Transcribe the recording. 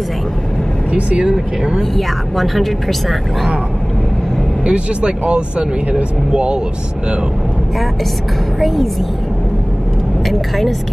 Can you see it in the camera? Yeah, 100%. Wow. It was just like all of a sudden we hit this wall of snow. That is crazy. I'm kind of scared.